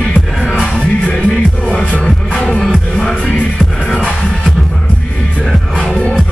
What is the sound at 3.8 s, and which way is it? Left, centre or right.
Music, centre.